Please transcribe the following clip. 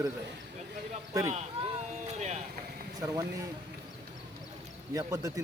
गरज आहे. तरी सर्वांनी या पद्धतीने.